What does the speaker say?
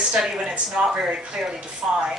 Study when it's not very clearly defined.